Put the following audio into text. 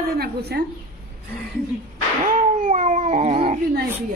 देना कुछ है? दूध भी नहीं पिया।